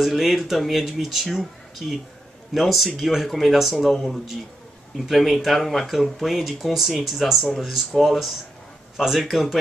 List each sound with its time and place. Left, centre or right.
0.0 s speech: centre